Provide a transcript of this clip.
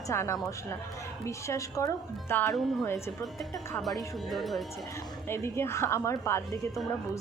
চানা মশলা। বিশ্বাস করো দারুণ হয়েছে, প্রত্যেকটা খাবারই সুন্দর হয়েছে। এদিকে আমার পাত দেখে তোমরা বুঝতে।